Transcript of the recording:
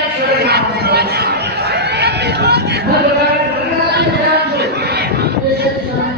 म।